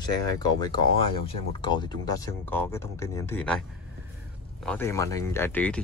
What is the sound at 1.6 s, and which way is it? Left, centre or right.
Speech, centre.